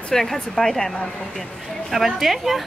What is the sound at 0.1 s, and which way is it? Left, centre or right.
A woman's voice, centre.